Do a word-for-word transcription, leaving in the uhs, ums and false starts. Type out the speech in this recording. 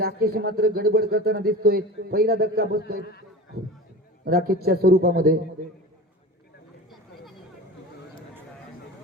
राकेश मात्र गडबड करताना दिसतोय. पहिला धक्का बसतोय राकेशच्या स्वरूपामध्ये.